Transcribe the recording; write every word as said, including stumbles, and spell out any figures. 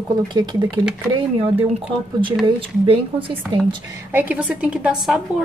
Eu coloquei aqui daquele creme, ó, deu um copo de leite bem consistente. Aí aqui você tem que dar sabor.